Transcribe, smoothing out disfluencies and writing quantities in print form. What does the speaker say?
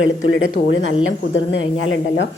വെളുത്തുള്ളിയുടെ തോല് നല്ല കുതിർന്ന് കഴിഞ്ഞാലുണ്ടല്ലോ.